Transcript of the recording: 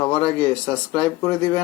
সবার আগে সাবস্ক্রাইব করে দিবেন।